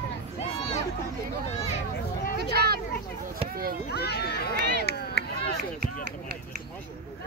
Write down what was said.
Good job.